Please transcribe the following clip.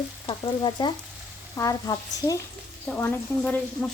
কাঁকরোল ভাজা। আর ভাবছি তো অনেক দিন ধরে।